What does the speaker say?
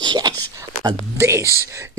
Yes, and this